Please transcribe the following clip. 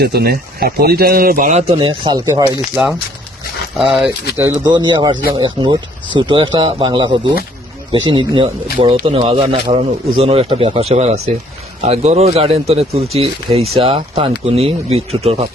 তনে আর পলিটাইনের বাড়াতনে খালকে ফাড়ি দিছিলাম। আর এটা হইলো দনিয়া ফাড়ছিলাম এক মুঠ ছোট একটা বাংলা কদু, বেশি বড় তো নেওয়া যায় না, কারণ ওজনের একটা ব্যাপার স্যাপার আছে। আর গরুর গার্ডেন তনে তুলছি হেইসা, থানকুনি, বিটরুটর পাতা।